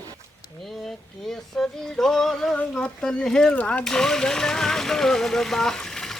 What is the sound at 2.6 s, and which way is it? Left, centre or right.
Speech, centre.